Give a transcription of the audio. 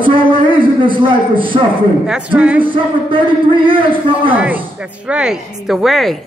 That's all there is in this life is suffering. That's right. Jesus suffered 33 years for us. That's right. It's the way.